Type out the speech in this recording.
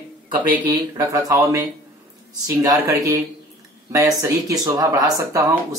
कपड़े की रख रखाव में श्रृंगार करके मैं शरीर की शोभा बढ़ा सकता हूं।